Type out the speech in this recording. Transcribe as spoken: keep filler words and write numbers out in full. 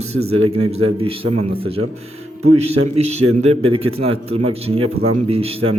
Sizlere yine güzel bir işlem anlatacağım. Bu işlem iş yerinde bereketini arttırmak için yapılan bir işlem.